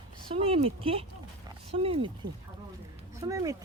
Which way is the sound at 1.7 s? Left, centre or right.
Right.